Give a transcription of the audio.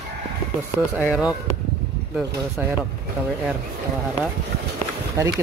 Khusus Aerox, tuh khusus Aerox KWR Kawahara. Tadi